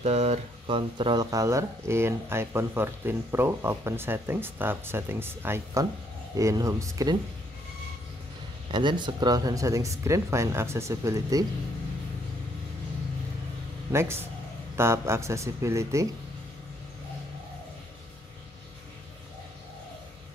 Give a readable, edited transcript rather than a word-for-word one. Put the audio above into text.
Control color in iPhone 14 Pro, open settings, tap settings icon in home screen, and then scroll down settings screen, find accessibility. Next, tap accessibility.